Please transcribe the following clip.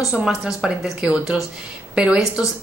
Son más transparentes que otros, pero estos